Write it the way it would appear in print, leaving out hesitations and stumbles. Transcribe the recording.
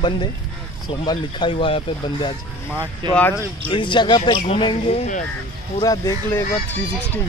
बंद है, सोमवार लिखा ही हुआ है यहाँ पे बंद है आज। तो आज इस जगह पे घूमेंगे, पूरा देख लो एक बार 360।